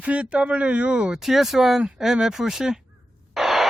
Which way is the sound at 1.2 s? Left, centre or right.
Centre.